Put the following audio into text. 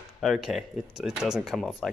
Okay, it doesn't come off like